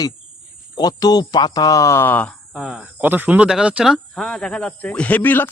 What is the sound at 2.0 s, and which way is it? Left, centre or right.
Speech, left.